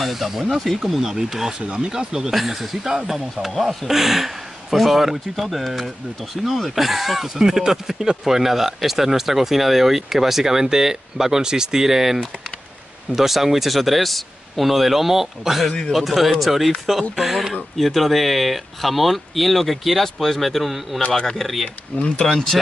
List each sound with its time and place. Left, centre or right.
0.0 s speech: centre
2.3 s speech: centre
7.3 s speech: centre
21.9 s speech: left
22.2 s speech: centre